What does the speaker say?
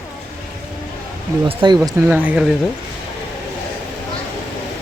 ಇಲ್ಲಿ ಹೊಸದಾಗಿ ಬಸ್ ನಿಲ್ದಾಣ ಆಗಿರೋದು ಇದು.